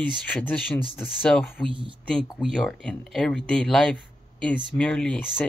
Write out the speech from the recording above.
These traditions, the self we think we are in everyday life is merely a set.